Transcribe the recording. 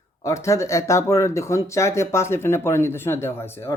অর্থাৎ তারপরে দেখুন 4 থেকে 5 লেফটেন্যান্টের পরে নির্দেশনা দেওয়া হয়েছে।